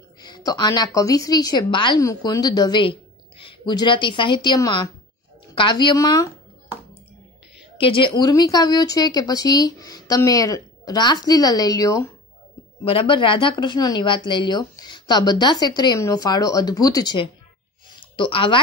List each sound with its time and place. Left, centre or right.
0.2 s a woman's voice: centre
7.7 s a woman's voice: centre